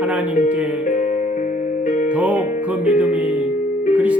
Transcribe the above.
하나님께 더욱 그 믿음이 그리스도.